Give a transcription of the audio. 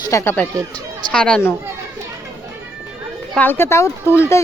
টাকা প্যাকেট ছাড়ানো। কালকে তাও তুলতে।